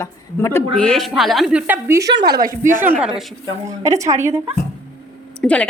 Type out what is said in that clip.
আমার তো বেশ ভালো, আমি ভুট্টা ভীষণ ভালোবাসি, ভীষণ ভালোবাসি। এটা ছাড়িয়ে দেখা জলে।